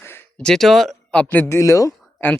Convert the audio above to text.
যেটা আপনি দিলেও।